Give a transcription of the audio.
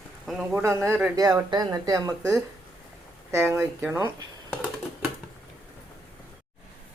ഒന്നും കൂടെ ഒന്ന് റെഡി ആവട്ടെ. എന്നിട്ട് നമുക്ക് തേങ്ങ വയ്ക്കണം.